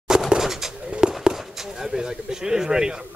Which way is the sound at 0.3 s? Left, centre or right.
Centre.